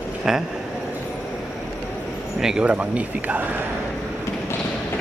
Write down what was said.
¿Eh? Miren qué obra magnífica.